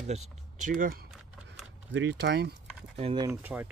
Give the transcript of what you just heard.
The trigger 3 times and then try.